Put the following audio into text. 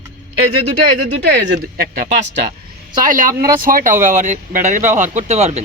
এই যে দুটো, এই যে দুটো, এই যে একটা, পাঁচটা। চাইলে আপনারা ছয়টাও ব্যাটারি ব্যবহার করতে পারবেন।